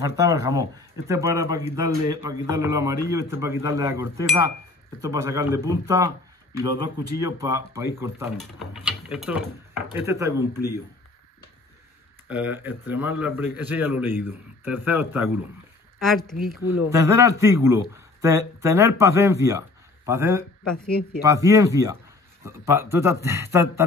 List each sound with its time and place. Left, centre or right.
0.0 s speech: centre
12.3 s speech: centre
16.6 s speech: left
16.9 s speech: centre